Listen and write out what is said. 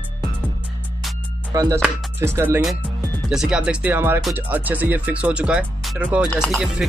अंदर से फिक्स कर लेंगे। जैसे कि आप देखते हैं हमारा कुछ अच्छे से ये फिक्स हो चुका है। को जैसे कि फिक्स।